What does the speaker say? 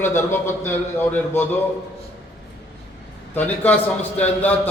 ಧರ್ಮಪತ್ನಿ ಅವರಿರ್ಬೋದು, ತನಿಖಾ ಸಂಸ್ಥೆಯಿಂದ.